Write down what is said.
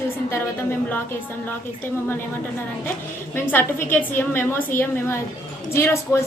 చూసిన తర్వాత మేము లాక్ వేస్తాం. లాక్ వేస్తే మమ్మల్ని ఏమంటున్నారంటే మేము సర్టిఫికేట్స్ ఇయ్యం, మెమోస్ ఇయ్యం, మేము జీరో స్కోర్స్.